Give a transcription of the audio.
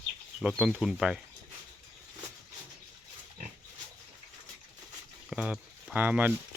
ลดต้นทุนไป ก็พามา